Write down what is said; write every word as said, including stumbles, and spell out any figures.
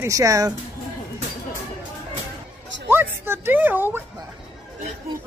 Show. What's the deal with that?